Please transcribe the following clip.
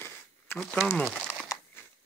Dat kan nog.